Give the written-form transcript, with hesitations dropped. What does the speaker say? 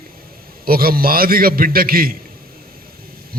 ఒక మాదిగ బిడ్డకి.